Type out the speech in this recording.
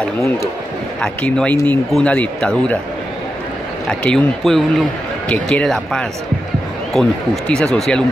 Al mundo. Aquí no hay ninguna dictadura. Aquí hay un pueblo que quiere la paz, con justicia social. Un